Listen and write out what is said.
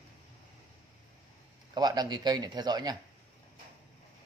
Các bạn đăng ký kênh để theo dõi nha.